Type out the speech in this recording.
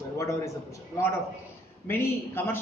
Whatever is the pressure. Lot of many commercial.